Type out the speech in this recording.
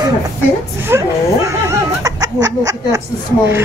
Gonna fit? No. Well, look, that's the smallest.